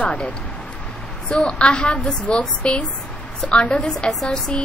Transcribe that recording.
Started. So I have this workspace. So under this src,